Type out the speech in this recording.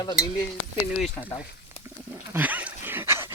మేము వేస్తే నువ్వు వేసినట్టు.